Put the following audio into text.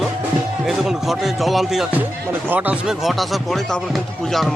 এই দেখুন ঘটে জল আনতে যাচ্ছে, মানে ঘট আসবে, ঘট আসার পরে তারপর কিন্তু পূজা আরম্ভ।